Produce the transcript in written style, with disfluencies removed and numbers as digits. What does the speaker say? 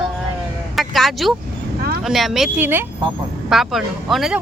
આ કાજુ અને આ મેથી ને પાપડ. પાપડનું અને જો.